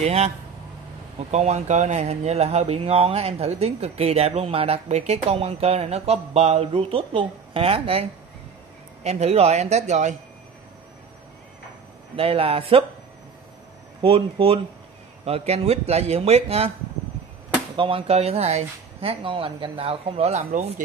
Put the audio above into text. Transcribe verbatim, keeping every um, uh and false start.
Chị ha. Một con quang cơ này hình như là hơi bị ngon á, em thử tiếng cực kỳ đẹp luôn, mà đặc biệt cái con quang cơ này nó có Bluetooth luôn hả. Đây em thử rồi, em test rồi. Đây là sub full full rồi Kenwood là gì không biết ha. Con quang cơ như thế này hát ngon lành cành đào không lỗi lầm luôn chị.